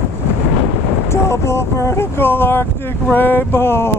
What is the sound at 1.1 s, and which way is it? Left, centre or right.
Speech, left.